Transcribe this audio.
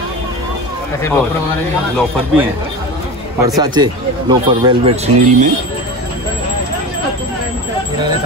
और लोफर भी हैं, Versace loafer velvet शनील में।